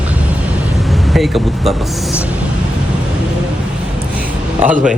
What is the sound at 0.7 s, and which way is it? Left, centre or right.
Speech, centre.